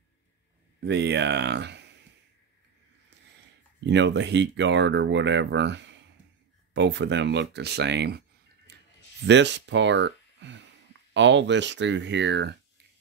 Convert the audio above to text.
The, you know, the heat guard or whatever. Both of them look the same. This part, all this through here.